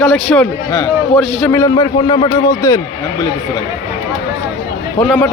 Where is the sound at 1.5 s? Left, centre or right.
Centre.